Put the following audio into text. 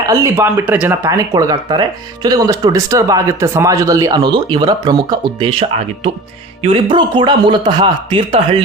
ಅಲ್ಲಿ ಬಾಂಬ್ ಬಿಟ್ಟರೆ ಜನ ಪ್ಯಾನಿಕ್ ಒಳಗಾಗ್ತಾರೆ, ಜೊತೆಗೆ ಒಂದಷ್ಟು ಡಿಸ್ಟರ್ಬ್ ಆಗುತ್ತೆ ಸಮಾಜದಲ್ಲಿ ಅನ್ನೋದು ಇವರ ಪ್ರಮುಖ ಉದ್ದೇಶ ಆಗಿತ್ತು. ಇವರಿಬ್ಬರೂ ಕೂಡ ಮೂಲತಃ ತೀರ್ಥಹಳ್ಳಿ.